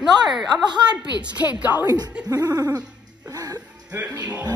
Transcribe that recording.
No, I'm a hard bitch. Keep going. Hurt me more.